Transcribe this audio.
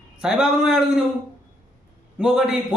సాయిబాబాను అడుగు నువ్వు. ఇంకొకటి.